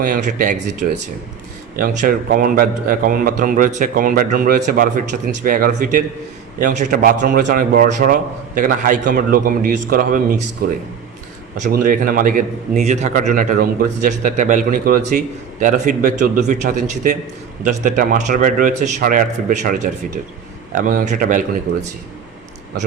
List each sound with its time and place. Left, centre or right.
0.0 s a man's voice: right